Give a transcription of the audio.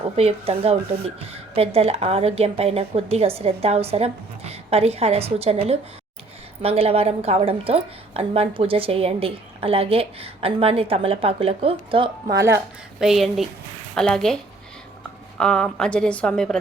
ఉపయుక్తంగా ఉంటుంది. పెద్దల ఆరోగ్యం పైన కొద్దిగా శ్రద్ధ అవసరం. పరిహార సూచనలు: మంగళవారం కావడంతో హనుమాన్ పూజ చేయండి. అలాగే హనుమాన్ని తమలపాకులతో మాల వేయండి. అలాగే ఆంజనేయ స్వామి.